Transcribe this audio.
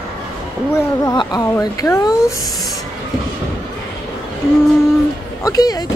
Where are our girls? Okay, I